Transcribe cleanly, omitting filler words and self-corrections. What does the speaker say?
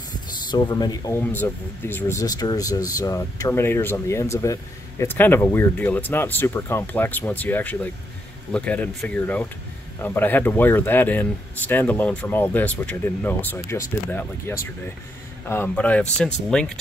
So many ohms of these resistors as terminators on the ends of it. It's kind of a weird deal. It's not super complex once you actually like look at it and figure it out. But I had to wire that in standalone from all this, which I didn't know, so I just did that like yesterday. But I have since linked